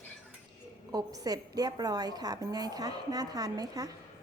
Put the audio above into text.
อบเสร็จเรียบร้อยค่ะ เป็นไงคะ น่าทานไหมคะ?